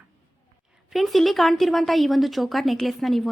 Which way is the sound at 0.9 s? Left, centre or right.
Centre.